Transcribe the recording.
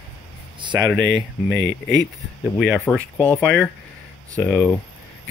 Saturday, May 8th, will be our first qualifier. So